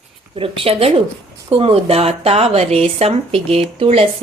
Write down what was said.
ವೃಕ್ಷಗಳು ಕುಮುದ, ತಾವರೆ, ಸಂಪಿಗೆ, ತುಳಸಿ.